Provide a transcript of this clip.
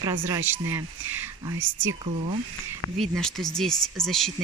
Прозрачное стекло. Видно, что здесь защитный.